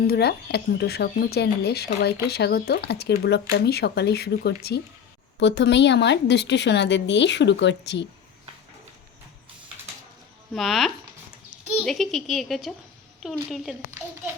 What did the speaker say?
বন্ধুরা, এক মুঠো স্বপ্ন চ্যানেলে সবাইকে স্বাগত। আজকের ব্লগটা আমি সকালেই শুরু করছি। প্রথমেই আমার দুষ্টু সোনাদের দিয়েই শুরু করছি। মা, দেখি কি কি এঁকেছো। টুল টুলটে।